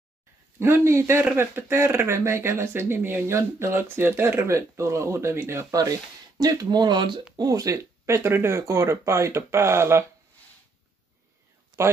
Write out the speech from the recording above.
No niin, tervepä terve. Meikäläisen nimi on Jontte Laksi ja tervetuloa uuteen videon pariin. Nyt mulla on uusi Petri Nygård paita päällä.